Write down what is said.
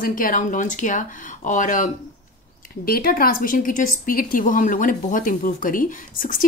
के around launch किया और डेटा ट्रांसमिशन की जो स्पीड थी वो हम लोगों ने बहुत इंप्रूव करी। 60